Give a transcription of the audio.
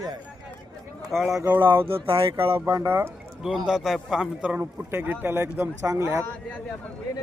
काळा गवळा अवधत आहे, काळा बांडा दोन दात आहे. पहा मित्रांनो, पुट्ट्या गिट्ट्याला एकदम चांगले आहेत.